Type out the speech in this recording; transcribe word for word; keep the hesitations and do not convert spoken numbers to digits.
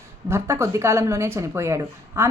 భర్త కొద్దికాలంలోనే చనిపోయాడు. ఆమె.